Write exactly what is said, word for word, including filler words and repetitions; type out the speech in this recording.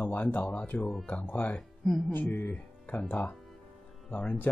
晚祷了，就赶快去看他。老人家。